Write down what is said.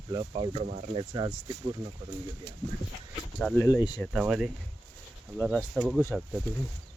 आपलं पावडर मारण्याचं आज ते पूर्ण करून घेऊया आपण. चाललेलं आहे शेतामध्ये. आपला रस्ता बघू शकता तुम्ही.